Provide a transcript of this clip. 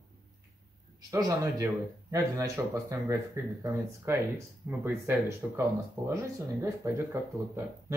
Что же оно делает? Давайте для начала построим график y равняется kx. Мы представили, что k у нас положительный, график пойдет как-то вот так. Но